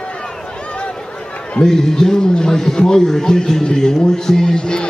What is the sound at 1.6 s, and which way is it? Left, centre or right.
A man's voice, centre.